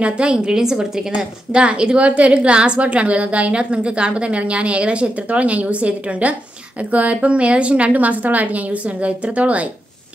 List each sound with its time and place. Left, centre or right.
0.0 s a woman's voice: right
7.9 s a woman's voice: right